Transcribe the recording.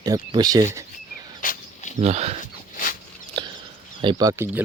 એક પછી અહીં પાકી ગયેલું.